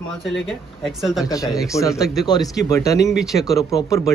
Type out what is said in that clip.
Small से लेके Excel तक का साइज है, 42। एक्सेल तक देखो। और इसकी बटनिंग भी चेक करो, प्रॉपर।